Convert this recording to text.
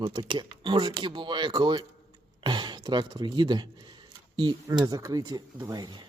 Отаке, мужики, буває, коли трактор їде і не закриті двері.